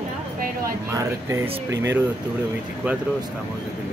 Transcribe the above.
Martes 1 de octubre de 2024, estamos desde el